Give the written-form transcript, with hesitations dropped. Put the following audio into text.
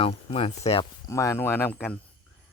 เอามาแซ่บมานัวนำกัน